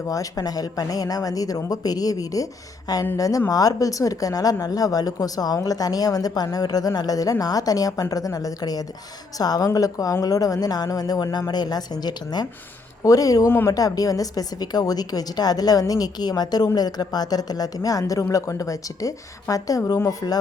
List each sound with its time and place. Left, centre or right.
0.1 s speech: left
13.0 s speech: left